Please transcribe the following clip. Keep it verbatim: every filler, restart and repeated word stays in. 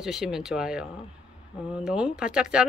주시면 좋아요. 어, 너무 바짝 자르.